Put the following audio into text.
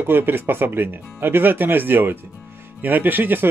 Такое приспособление. Обязательно сделайте. И напишите свое.